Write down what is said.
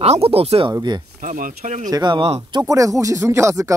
아무것도 없어요, 여기. 다 막 촬영용. 제가 막 초콜릿 혹시 숨겨왔을까?